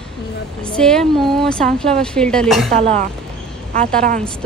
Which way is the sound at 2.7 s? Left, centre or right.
Right.